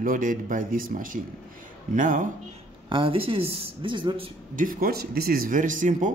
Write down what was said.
Loaded by this machine. Now, this is not difficult. This is very simple.